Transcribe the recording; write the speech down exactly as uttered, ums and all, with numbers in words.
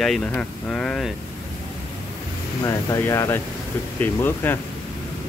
Dây nữa ha. Đấy. Này tay ga đây, cực kỳ mướt ha.